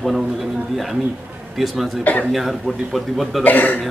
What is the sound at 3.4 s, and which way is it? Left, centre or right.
Speech, left.